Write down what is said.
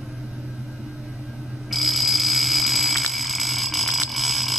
(no speech)